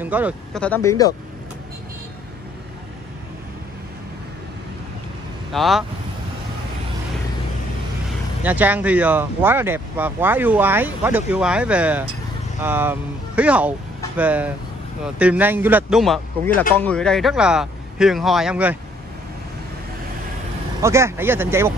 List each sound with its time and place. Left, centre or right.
0.0 s speech: centre
0.7 s speech: centre
5.5 s speech: centre
8.5 s speech: centre
20.8 s speech: centre